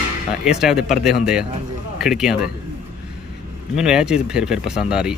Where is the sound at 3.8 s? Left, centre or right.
Centre.